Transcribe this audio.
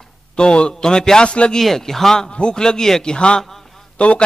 तो तुम्हें प्यास लगी है कि हाँ, भूख लगी है कि हाँ। तो वो।